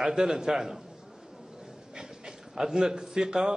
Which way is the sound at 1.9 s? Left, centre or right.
Centre.